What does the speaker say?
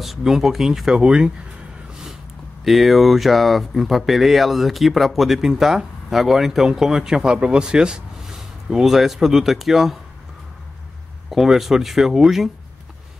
Subiu um pouquinho de ferrugem. Eu já empapelei elas aqui para poder pintar. Agora então, como eu tinha falado para vocês, eu vou usar esse produto aqui, ó, conversor de ferrugem.